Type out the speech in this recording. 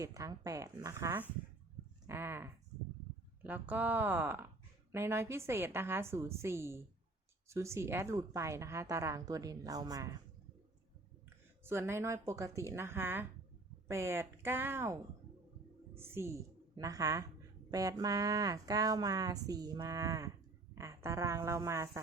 ทั้ง 8 นะคะ แล้วก็ ในน้อยพิเศษนะคะ 04 04 แอดหลุดไปนะคะ ตารางตัวเด่นเรามา ส่วนในน้อยปกตินะคะ 8 9 4 นะคะ 8 มา 9 มา 4 มา ตารางเรามา